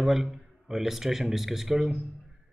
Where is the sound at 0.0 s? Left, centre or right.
Centre.